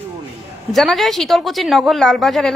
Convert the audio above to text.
জানা যায়, শীতলকুচির নগর লালবাজার।